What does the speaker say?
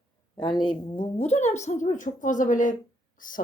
Yani bu dönem sanki böyle çok fazla böyle.